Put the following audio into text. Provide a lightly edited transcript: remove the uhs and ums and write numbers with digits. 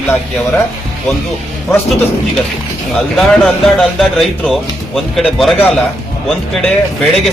ಇಲಾಖೆಯವರ ಒಂದು ಪ್ರಸ್ತುತ ಸ್ಥಿತಿಗತಿ. ಅಲ್ದಾಡ್ ಅಲ್ದಾಡ್ ಅಲ್ದಾಡ್ ರೈತರು ಒಂದ್ ಕಡೆ ಬರಗಾಲ, ಒಂದ್ ಕಡೆ ಬೆಳೆಗೆ.